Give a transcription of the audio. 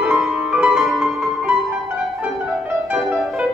(no speech)